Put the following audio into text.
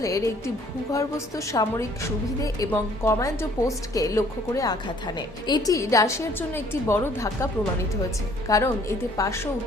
একটি ভূগর্ভস্থ সামরিক সুবিধে এবং কমান্ড পোস্টকে লক্ষ্য করে আঘাত হানে। এটি রাশিয়ার জন্য একটি বড় ধাক্কা প্রমাণিত হয়েছে, কারণ এতে 500।